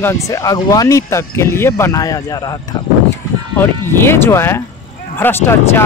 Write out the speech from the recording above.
से अगवानी तक के लिए बनाया जा रहा था। और ये जो है भ्रष्टाचार।